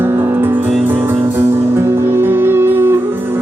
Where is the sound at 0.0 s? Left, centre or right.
Right.